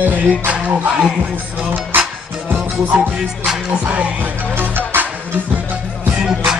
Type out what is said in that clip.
Aí, tal, locomoção. Pra dar uma força aqui também na escolinha.